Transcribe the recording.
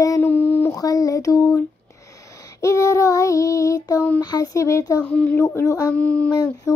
مخلدون إذا رأيتهم حسبتهم لؤلؤا.